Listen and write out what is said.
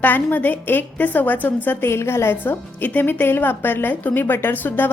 पॅनमध्ये 1 ते 1.25 चमचा तेल घालायचं. इथे मी तेल वापरलंय, तुम्ही बटरसुद्धा.